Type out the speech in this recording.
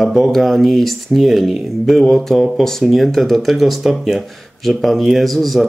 Boga nie istnieli. Było to posunięte do tego stopnia, że Pan Jezus za